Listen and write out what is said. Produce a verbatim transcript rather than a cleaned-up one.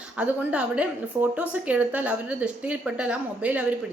അതുകൊണ്ട് അവിടെ ഫോട്ടോസൊക്കെ എടുത്താൽ അവരുടെ ദൃഷ്ടിയിൽപ്പെട്ടാൽ ആ മൊബൈൽ അവർ പിടിച്ചു.